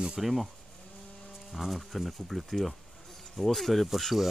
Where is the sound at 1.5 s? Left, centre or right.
Centre.